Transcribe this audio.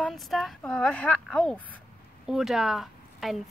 Monster? Oh, hör auf. Oder ein